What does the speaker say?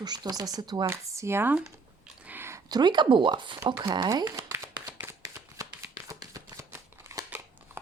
Cóż to za sytuacja? Trójka buław, okej.